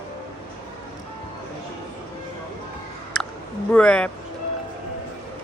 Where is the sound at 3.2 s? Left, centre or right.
Centre.